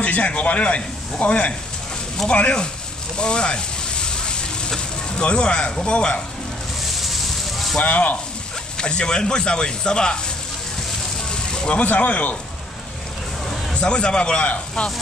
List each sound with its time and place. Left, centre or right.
0.0 s a man's voice: left
3.2 s fire: left
5.8 s speech: left
7.0 s fire: centre
7.8 s a man's voice: left
8.7 s speech: left
11.2 s vehicle: left
11.7 s a man's voice: left
13.7 s speech: left